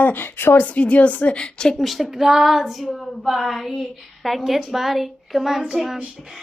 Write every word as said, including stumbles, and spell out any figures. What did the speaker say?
Shorts videosu çekmiştik. Radyo Bari. Like it body. Come on, Onu come on. çekmiştik.